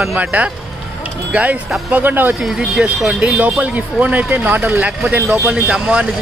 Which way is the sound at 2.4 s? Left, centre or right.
Centre.